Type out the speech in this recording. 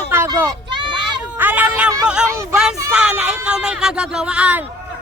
Tago. Alam ng buong bansa na ikaw may kagagawaan.